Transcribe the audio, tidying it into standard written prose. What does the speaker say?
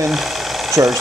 Charge.